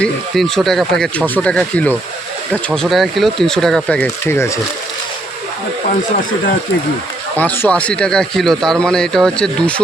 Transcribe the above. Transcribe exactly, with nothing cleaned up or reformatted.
তিনশো টাকা প্যাকেট, ছশো টাকা কিলো। এটা ছশো টাকা কিলো, তিনশো টাকা প্যাকেট, ঠিক আছে। পাঁচশো আশি টাকা কেজি। পাঁচশো আশি টাকা কিলো, তার মানে এটা হচ্ছে দুশো।